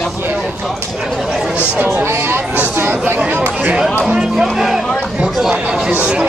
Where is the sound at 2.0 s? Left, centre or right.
Right.